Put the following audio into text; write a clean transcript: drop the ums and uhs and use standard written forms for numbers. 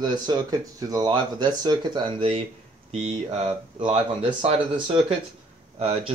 The circuit to the live of that circuit and the live on this side of the circuit. Just